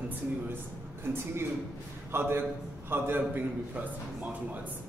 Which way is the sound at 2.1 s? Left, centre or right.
Right.